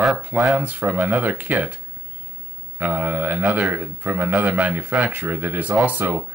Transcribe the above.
Are plans from another kit, from another manufacturer that is also